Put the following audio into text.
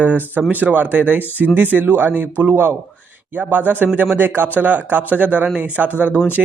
संमिश्र वार्ता येत आहे. सिंधी सेलू आणि पुलगाव या बाजार समित्यामध्ये कापसाच्या दराने 7200.